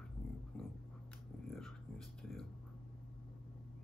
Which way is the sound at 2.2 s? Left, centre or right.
Centre.